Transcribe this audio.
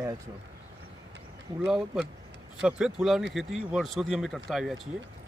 છો? ફુલાવર, સફેદ ફુલાવરની ખેતી વર્ષોથી અમે કરતા આવ્યા છીએ.